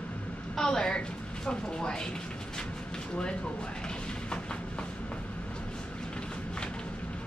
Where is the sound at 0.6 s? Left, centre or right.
Centre.